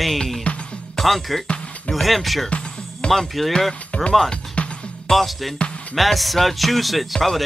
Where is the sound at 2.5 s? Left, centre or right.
Left.